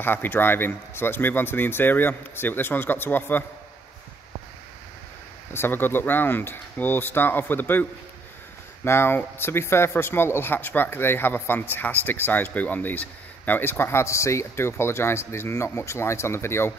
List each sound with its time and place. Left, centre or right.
0.0 s speech: left
5.5 s speech: left
8.8 s speech: left